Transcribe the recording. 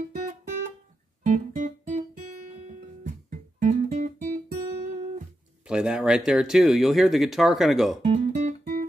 Play that right there too. You'll hear the guitar kind of go.